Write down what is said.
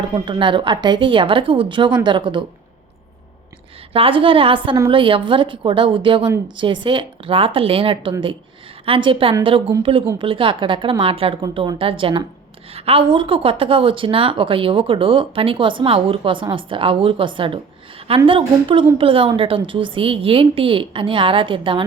మాట్లాడుకుంటున్నారు. అట్టయితే ఎవరికి ఉద్యోగం దొరకదు. రాజుగారి ఆస్థానంలో ఎవ్వరికి కూడా ఉద్యోగం చేసే రాత లేనట్టుంది అని చెప్పి అందరూ గుంపులు గుంపులుగా అక్కడక్కడ మాట్లాడుకుంటూ ఉంటారు జనం. ఆ ఊరుకు కొత్తగా వచ్చిన ఒక యువకుడు పని కోసం ఆ ఊరికి వస్తాడు. అందరూ గుంపులు గుంపులుగా ఉండటం చూసి ఏంటి అని ఆరా తీద్దామని.